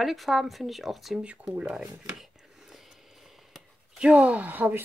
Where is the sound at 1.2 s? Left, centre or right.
Right.